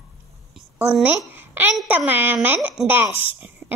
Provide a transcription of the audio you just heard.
ഒന്ന്, അൻത മാമൻ ഡാഷ്.